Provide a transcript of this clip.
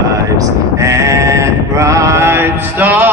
And bright stars.